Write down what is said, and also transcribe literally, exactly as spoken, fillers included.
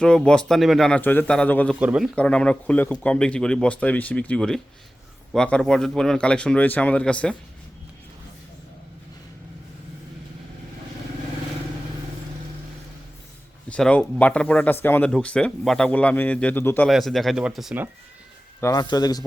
বস্তা নেবেন রানার চয়েসে তারা যোগাযোগ করবেন, কারণ আমরা খুলে খুব কম বিক্রি করি, বস্তায় বেশি বিক্রি করি। ওয়াকার পর্যাপ্ত পরিমাণ কালেকশন রয়েছে আমাদের কাছে। এছাড়াও বাটার প্রোডাক্ট আজকে আমাদের ঢুকছে, বাটাগুলো আমি যেহেতু দোতলায় আছে দেখাইতে পারতেছি না। রানার চয়েসে কিছু।